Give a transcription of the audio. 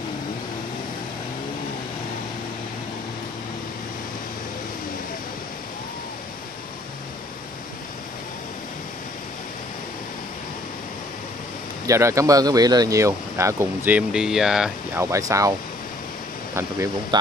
Dạ rồi, cảm ơn quý vị rất là nhiều đã cùng Jim đi dạo bãi sau thành phố biển Vũng Tàu.